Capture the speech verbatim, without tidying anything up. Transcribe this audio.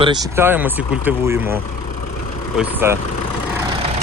Перещепляємось і культивуємо ось це.